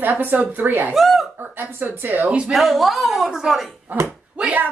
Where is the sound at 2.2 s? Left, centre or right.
Right.